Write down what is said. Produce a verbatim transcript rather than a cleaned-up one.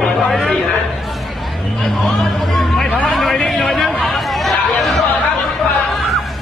ไม่ท้องหน่อยนึงหน่อยนึง